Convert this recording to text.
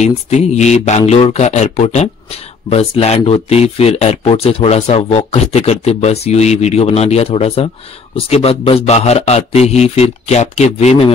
थी। ये बैंगलोर का एयरपोर्ट है। बस लैंड होते ही फिर एयरपोर्ट से थोड़ा सा वॉक करते करते बस यूं ही वीडियो बना लिया थोड़ा सा। उसके बाद बस बाहर आते ही फिर कैब के वे में।